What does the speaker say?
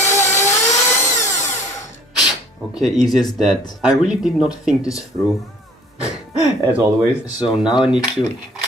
Okay, easy as that. I really did not think this through, as always. So now I need to